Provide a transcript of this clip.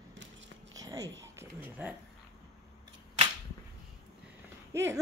Okay, get rid of that. Yeah,